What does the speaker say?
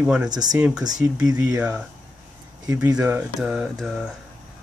Wanted to see him because he'd be the.